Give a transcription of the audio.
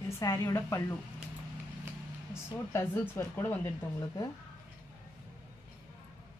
இது சாரியோட பல்லு. So tassels work கூட வந்துடுது உங்களுக்கு.